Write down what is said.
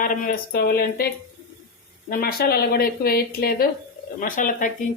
కారం వేసుకోవాలంటే మసాలాలు కూడా ఎక్కువ వేయట్లేదు, మసాలా తగ్గించి.